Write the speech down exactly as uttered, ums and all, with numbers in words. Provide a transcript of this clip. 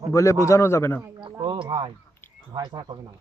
বলে বোঝানো যাবে না। ও ভাই, ভাই ছাড়া কবে না।